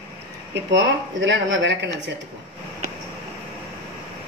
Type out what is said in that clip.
இப்போது இதில் நம்ம விளக்கெண்ணெய் சேர்த்துக்குவோம்.